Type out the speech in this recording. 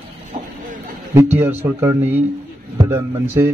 BTR सरकारनि गोदान मोनसे।